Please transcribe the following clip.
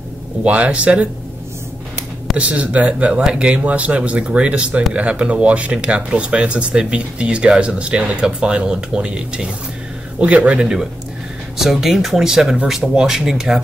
Why I said it? This is that game last night was the greatest thing that happened to Washington Capitals fans since they beat these guys in the Stanley Cup Final in 2018. We'll get right into it. So, Game 27 versus the Washington Capitals.